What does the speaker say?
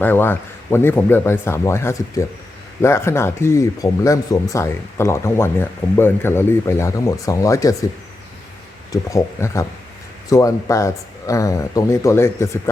ได้ว่าวันนี้ผมเดินไป 357 และขณะที่ผมเริ่มสวมใส่ตลอดทั้งวันเนี่ยผม burn แคลอรี่ไปแล้วทั้งหมด 270.6 นะครับ ส่วน 8 ตรงนี้ตัวเลข